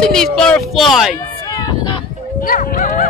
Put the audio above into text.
These butterflies.